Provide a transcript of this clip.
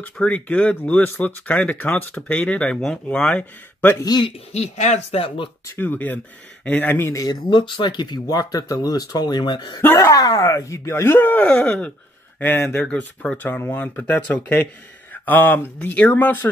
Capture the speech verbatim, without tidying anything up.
Looks pretty good. Lewis looks kind of constipated, I won't lie. But he, he has that look to him. And I mean, it looks like if you walked up to Louis Tully and went, ah! He'd be like, ah! And there goes the proton wand, but that's okay. Um, the earmuffs are